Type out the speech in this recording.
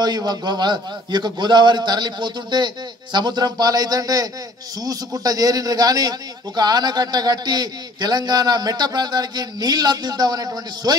ఈ యొక్క గోదావరి తరలిపోతుంటే సముద్రం పాలైతుంటే చూసుకుంటా చేరిండ్రు. కానీ ఒక ఆనకట్ట కట్టి తెలంగాణ మెట్ట ప్రాంతానికి నీళ్లు అందిద్దామనేటువంటి సోయి.